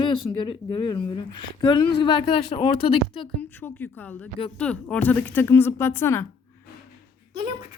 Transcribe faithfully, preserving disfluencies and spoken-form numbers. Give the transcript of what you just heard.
Görüyorsun, görü- görüyorum, görüyorum. Gördüğünüz gibi arkadaşlar, ortadaki takım çok yük aldı. Göktuğ, ortadaki takımı zıplatsana. Geliyor.